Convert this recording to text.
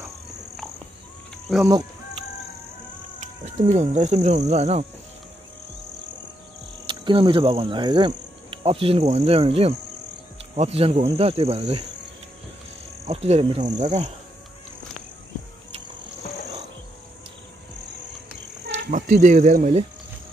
यो म यस्तो मिठो हुन्छ, यस्तो मिठो हुन्छ होइन। किन मिठो भएको भन्दाखेरि चाहिँ अफ सिजनको हो नि त, यो चाहिँ अफ सिजनको हो नि त, त्यही भएर चाहिँ अति धेरै मिठो हुन्छ क्या। माथि दिएको थिएँ मैले।